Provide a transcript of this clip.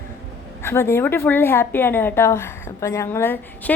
അപ്പോൾ ദേവുട്ടി ഫുൾ ഹാപ്പിയാണ് കേട്ടോ. അപ്പോൾ ഞങ്ങൾ.